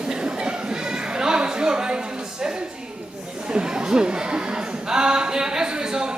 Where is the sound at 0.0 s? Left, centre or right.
Right.